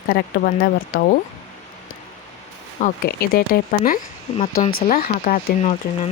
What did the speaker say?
Correct ಬಂದೇ ಬರ್ತಾವೆ. Okay, ಇದೇ ಟೈಪನ್ನು ಮತ್ತೊಂದು ಸಲ ಹಾಕಾತೀನಿ ನೋಡಿರಿ ನಾನು.